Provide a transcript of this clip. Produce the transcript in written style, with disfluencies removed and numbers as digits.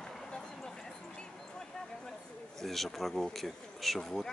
Здесь же прогулки животных.